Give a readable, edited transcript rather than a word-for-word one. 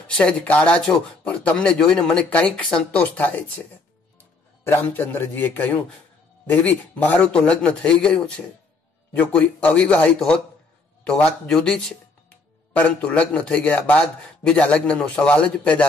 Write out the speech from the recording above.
સહેજ કાળા છો, પણ તમને જોઈને મને કંઈક સંતોષ થાય છે. રામચંદ્રજીએ કહ્યું, દેવી, મારું તો લગ્ન થઈ ગયું છે. જો કોઈ અવિવાહિત હોત તો વાત જુદી છે, પરંતુ લગ્ન થઈ ગયા બાદ બીજા લગ્નનો સવાલ જ પેદા